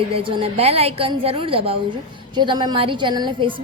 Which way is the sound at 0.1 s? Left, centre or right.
Right.